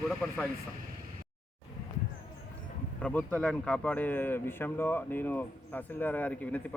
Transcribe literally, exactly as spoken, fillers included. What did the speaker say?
కూడా కొనసాగిస్తాం. ప్రభుత్వ ల్యాండ్ కాపాడే విషయంలో నేను తహసీల్దార్ గారికి వినతి.